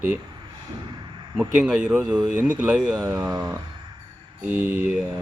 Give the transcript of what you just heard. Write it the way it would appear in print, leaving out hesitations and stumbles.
ముఖ్యంగా ఈరోజు ఎందుకు లైవ్ ఈ.